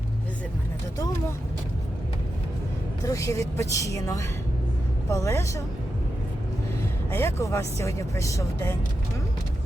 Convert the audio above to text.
Вези мене додому. Трохи відпочину. Полежу. А як у вас сьогодні пройшов день? М?